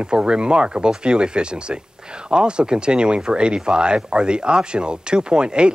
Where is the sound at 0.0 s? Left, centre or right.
Right.